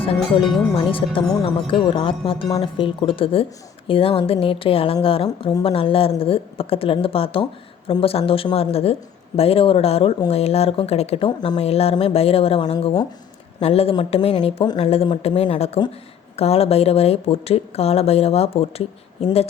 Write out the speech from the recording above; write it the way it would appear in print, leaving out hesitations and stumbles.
சங்கொலியும் மணி சத்தமும் நமக்கு ஒரு ஆத்மார்த்தமான ஃபீல் கொடுத்தது. இதுதான் வந்து நேற்றைய அலங்காரம். ரொம்ப நல்லா இருந்தது. பக்கத்துலேருந்து பார்த்தோம், ரொம்ப சந்தோஷமாக இருந்தது. பைரவரோட அருள் உங்கள் எல்லாருக்கும் கிடைக்கட்டும். நம்ம எல்லாருமே பைரவரை வணங்குவோம். நல்லது மட்டுமே நினைப்போம், நல்லது மட்டுமே நடக்கும். கால பைரவரை போற்றி, கால பைரவா போற்றி. இந்த.